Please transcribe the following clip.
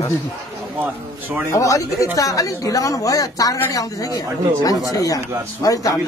अब अलिकति अलिक ढिलो आउनु भयो, चार गाडी आउँदैछ कि मान्छे यहाँ। अहिले त।